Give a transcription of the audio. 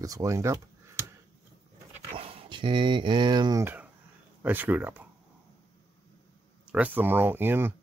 It's lined up. Okay, and I screwed up. The rest of them are all in.